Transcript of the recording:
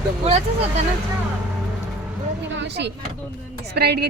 गुळाचंच होतं ना मावशी? स्प्राईट.